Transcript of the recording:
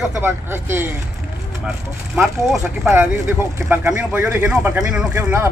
Marcos, aquí para, dijo que para el camino, pues yo le dije, no, para el camino no quiero nada.